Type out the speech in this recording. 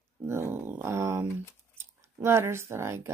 Little letters that I got.